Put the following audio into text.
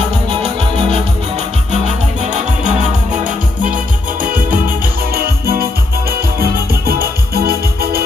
(no speech)